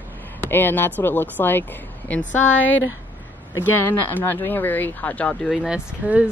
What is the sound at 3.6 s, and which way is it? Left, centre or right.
Speech, left.